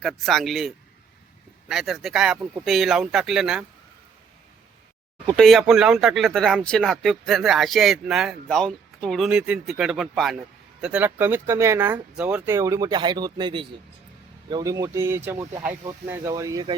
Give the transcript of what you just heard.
का चांगली. नाहीतर ते काय आपण कुठेही लावून टाकलं ना, कुठेही आपण लावून टाकलं तर आमचे नातेवाईक तर असे आहेत ना, जाऊन तोडून येतील तिकडं पण पानं. तर त्याला कमीत कमी आहे ना, जवळ ते एवढी मोठी हाईट होत नाही त्याची, एवढी मोठी याच्या मोठी हाईट होत नाही जवळ. एक.